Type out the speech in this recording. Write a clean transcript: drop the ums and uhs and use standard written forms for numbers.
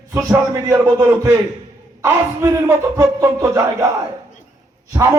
Social মিডিয়ার বদৌলতে আজমিরের মতো প্রত্যন্ত জায়গায়।